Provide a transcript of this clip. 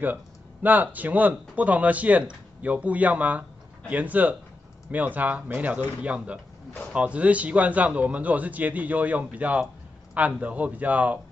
个。那请问不同的线有不一样吗？颜色没有差，每一条都是一样的。好，只是习惯上的，我们如果是接地，就会用比较暗的或比较。